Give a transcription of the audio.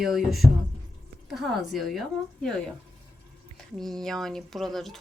Yağıyor şu an. Daha az yağıyor ama yağıyor. Yani buraları.